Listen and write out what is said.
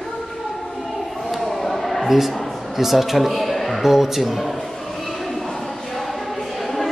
This is actually bolting.